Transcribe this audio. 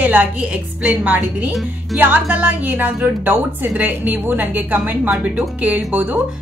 ಆಗಿ ಎಕ್ಸ್ಪ್ಲೇನ್ ಮಾಡಿದೀನಿ. ಯಾರಿಗೆಲ್ಲ ಏನಾದ್ರೂ ಡೌಟ್ಸ್ ಇದ್ರೆ ನೀವು ನನಗೆ ಕಮೆಂಟ್ ಮಾಡಿಬಿಟ್ಟು ಕೇಳ್ಬೋದು.